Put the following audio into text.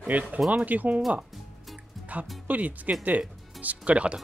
粉の基本はたっぷりつけてしっかりはたく。